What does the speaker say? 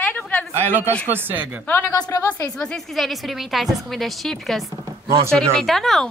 Por causa desse Aí ela quase ficou cega. Vou falar um negócio pra vocês. Se vocês quiserem experimentar essas comidas típicas, não experimenta não.